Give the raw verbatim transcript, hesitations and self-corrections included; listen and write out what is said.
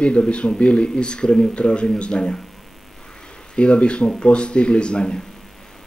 Da bismo bili iskreni u traženju znanja i da bismo postigli znanje.